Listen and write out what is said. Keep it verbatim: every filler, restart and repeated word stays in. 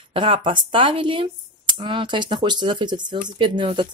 Ра поставили. А, конечно, хочется закрыть этот велосипедный вот этот.